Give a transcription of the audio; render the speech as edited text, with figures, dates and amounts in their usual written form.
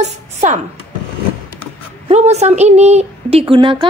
Sum. Rumus sum ini digunakan